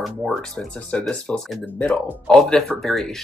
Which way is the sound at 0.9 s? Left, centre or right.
Centre.